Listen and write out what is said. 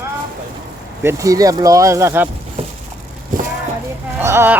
เป็นที่เรียบร้อยแล้วครับ สวัสดีค่ะ